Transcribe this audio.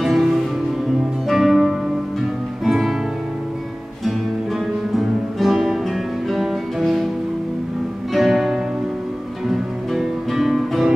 (no speech)